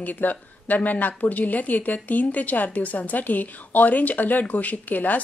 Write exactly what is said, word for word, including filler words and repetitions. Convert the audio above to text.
सांगितलं. दरम्यान नागपूर जिल्ह्यात येत्या तीन ते चार दिवसांसाठी ऑरेंज अलर्ट घोषित केला.